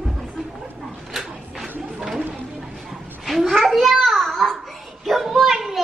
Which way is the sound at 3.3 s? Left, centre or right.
Centre.